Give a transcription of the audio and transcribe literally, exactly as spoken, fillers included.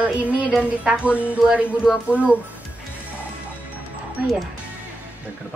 Ini dan di tahun dua ribu dua puluh. Apa ya? Dan.